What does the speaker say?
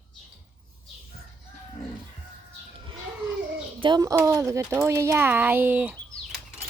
Dôm ô, look at tôใหญ่ๆ